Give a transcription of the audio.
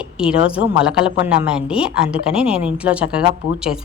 ఈరోజు మొలకల పున్నమి అండి, అందుకని నేను ఇంట్లో చక్కగా పూజ చేశాను.